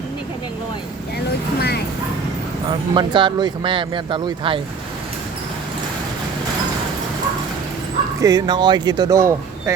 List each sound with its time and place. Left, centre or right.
2.6 s speech: right
8.2 s speech: centre